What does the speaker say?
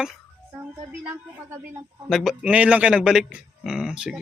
Sa gabi lang po, kagabi lang po. Ngayon lang kayo nagbalik. Sige.